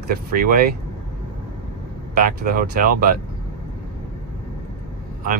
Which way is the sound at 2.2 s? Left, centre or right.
Right.